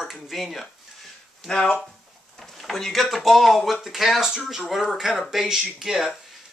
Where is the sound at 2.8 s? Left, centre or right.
Centre.